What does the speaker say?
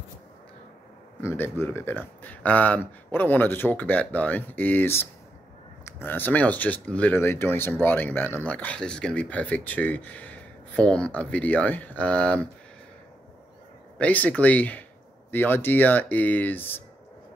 They're a little bit better. What I wanted to talk about though is something I was just literally doing some writing about, and I'm like, oh, this is going to be perfect to form a video. Basically, the idea is